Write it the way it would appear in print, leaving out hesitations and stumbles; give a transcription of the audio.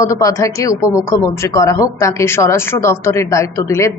বন্দ্যোপাধ্যায়কে উপমুখ্যমন্ত্রী করা হোক, তাকে স্বরাষ্ট্র দফতরের দায়িত্ব দিলে।